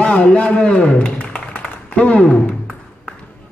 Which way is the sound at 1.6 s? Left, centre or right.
Left.